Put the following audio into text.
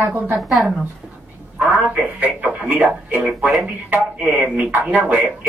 Contactarnos? Ah, perfecto. Pues mira, pueden visitar mi página web, que